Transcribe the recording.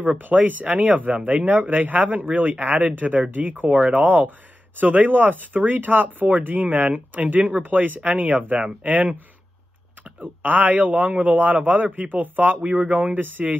Replace any of them. They haven't really added to their decor at all. So they lost 3 top 4 D-men and didn't replace any of them. And I, along with a lot of other people, thought we were going to see a